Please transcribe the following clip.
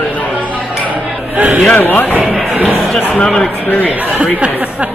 You know what? This is just another experience at Rico's.